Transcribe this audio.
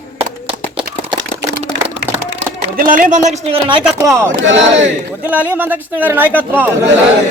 వర్ధిల్లాలి మందకృష్ణ గారి నాయకత్వం, వర్ధిల్లాలి మందకృష్ణ గారి నాయకత్వం.